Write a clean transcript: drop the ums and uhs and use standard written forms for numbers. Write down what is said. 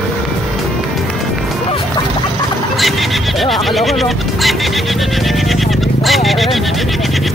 Ayun, mga kaloko, no? Ayun.